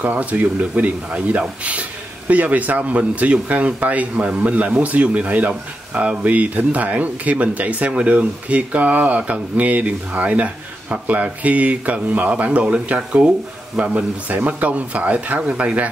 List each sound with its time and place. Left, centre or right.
0.0 s a man's voice: right